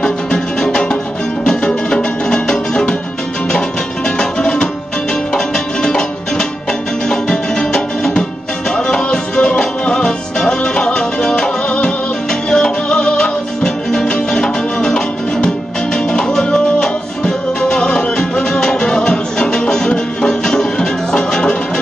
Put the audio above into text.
(no speech)